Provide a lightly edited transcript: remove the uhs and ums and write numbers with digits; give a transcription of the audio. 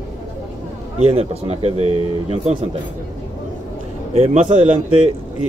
Y en el personaje de John Constantine. Más adelante,